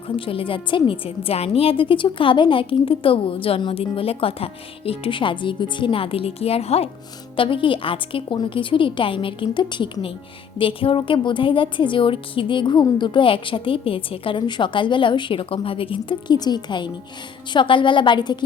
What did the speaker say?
এখন চলে যাচ্ছে নিচে। জানি এত কিছু খাবে না, কিন্তু তবুও জন্মদিন বলে কথা, একটু সাজিয়ে গুছিয়ে না দিলে কি আর হয়। তবে কি আজকে কোনো কিছুরই টাইমের কিন্তু ঠিক নেই। দেখে ওকে বোঝাই যাচ্ছে যে ওর খিদে ঘুম দুটো একসাথেই পেয়েছে, কারণ সকালবেলাও সেরকমভাবে কিন্তু কিছুই খায়নি। সকালবেলা বাড়ি থেকে।